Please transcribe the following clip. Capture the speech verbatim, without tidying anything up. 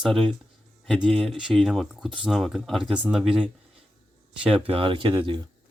Sarı hediye şeyine bakın, kutusuna bakın. Arkasında biri şey yapıyor, hareket ediyor.